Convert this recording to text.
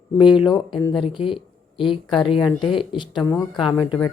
మీలో ఎందరికీ ఈ కర్రీ అంటే ఇష్టమో కామెంట్.